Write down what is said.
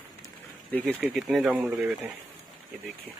देखिए इसके कितने जामुन लगे हुए थे, ये देखिए।